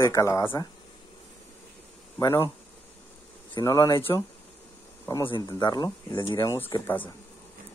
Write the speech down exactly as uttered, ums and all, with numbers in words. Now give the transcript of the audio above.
De calabaza. Bueno, si no lo han hecho, vamos a intentarlo y les diremos qué pasa.